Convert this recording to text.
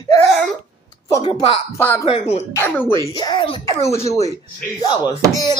Yeah. Fucking firecrackers went every way. Yeah, every which way. Y'all was scared.